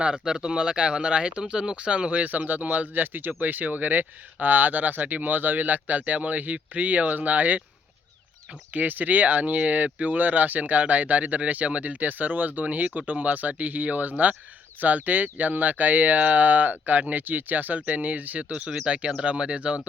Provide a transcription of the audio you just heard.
तर तुम्हाला काय होणार आहे, तुमचं नुकसान होईल. समजा तुम्हाला जास्तीचे पैसे वगैरे आजारासाठी मोजावे लागतात, त्यामुळे ही फ्री योजना आहे. केसरी आणि पिवळं राशन कार्ड आहे दारिद्र्य रेषेमधील, ते सर्वच दोन्ही कुटुंबासाठी ही योजना चालते. ज्यांना काही काढण्याची इच्छा असेल त्यांनी सेतू सुविधा केंद्रामध्ये जाऊन.